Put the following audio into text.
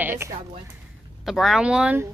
This bad boy. The brown one?